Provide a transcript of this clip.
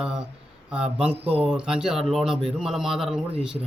ఆ బంక్ కాంచి లోన పోయారు. మళ్ళీ మాదారాలను కూడా చేసిరు.